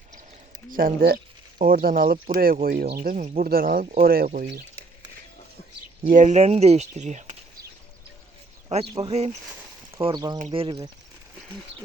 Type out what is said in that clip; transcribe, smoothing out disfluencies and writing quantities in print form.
Sen de oradan alıp buraya koyuyorsun, değil mi? Buradan alıp oraya koyuyorsun. Yerlerini değiştiriyor. Aç bakayım. Torbanı beri ver.